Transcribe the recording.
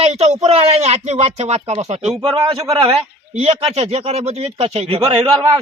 એ તો ઉપરવાળાની હાથની વાત છે, વાત કરો છો. ઉપર વાળો શું કરે હવે? એ કરશે, જે કરે બધું એ જ કરશે ઈ તો. વીઘો રૈડો હાલવા.